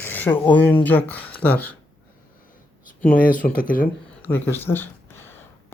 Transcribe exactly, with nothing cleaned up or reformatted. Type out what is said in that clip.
Şu oyuncaklar. Bunu en son takacağım arkadaşlar.